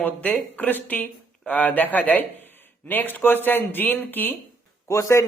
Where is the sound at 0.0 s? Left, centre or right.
Left.